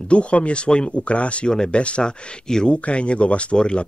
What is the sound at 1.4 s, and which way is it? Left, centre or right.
Speech, left.